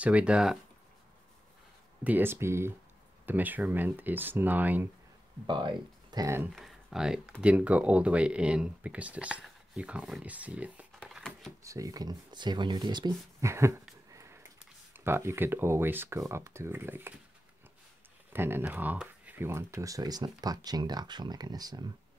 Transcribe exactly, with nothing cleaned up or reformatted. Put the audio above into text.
So with the D S P, the measurement is nine by ten. I didn't go all the way in because this, you can't really see it. So you can save on your D S P. But you could always go up to like ten and a half if you want to, so it's not touching the actual mechanism.